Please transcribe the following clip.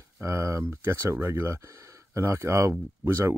Gets out regular, and I was out